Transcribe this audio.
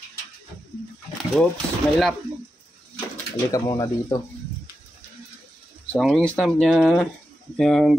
Oops, mailap. Halika muna dito. So ang wing stamp niya, yan.